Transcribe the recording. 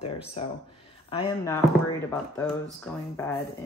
there. So I am not worried about those going bad.